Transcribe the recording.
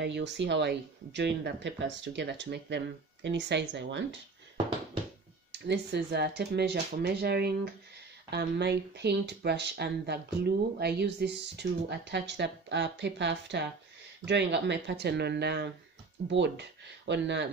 You'll see how I join the papers together to make them any size I want. This is a tape measure for measuring. My paintbrush and the glue. I use this to attach the paper after drawing up my pattern on the board, on